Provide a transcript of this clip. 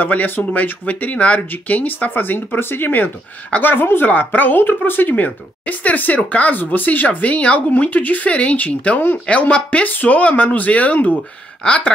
Avaliação do médico veterinário de quem está fazendo o procedimento. Agora vamos lá para outro procedimento. Esse terceiro caso, vocês já veem algo muito diferente. Então é uma pessoa manuseando a